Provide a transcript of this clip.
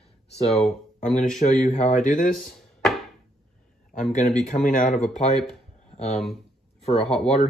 So I'm going to show you how I do this. I'm going to be coming out of a pipe for a hot water.